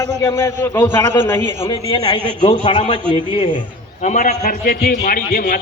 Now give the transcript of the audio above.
કે અમે તો ગૌશાળા તો નહીં, અમે બી એને આવી ગૌશાળામાં જ મેકલીએ છે. અમારા ખર્ચેથી મારી જે.